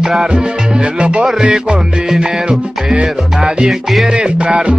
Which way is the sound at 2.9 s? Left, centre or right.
Right.